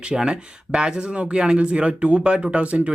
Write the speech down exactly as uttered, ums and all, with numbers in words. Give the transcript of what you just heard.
പരീക്ഷയാണ്. ബാച്ചസ് നോക്കുകയാണെങ്കിൽ zero two bar two thousand.